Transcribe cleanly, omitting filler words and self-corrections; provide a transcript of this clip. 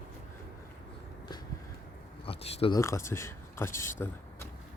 Atışta da kaçışta da.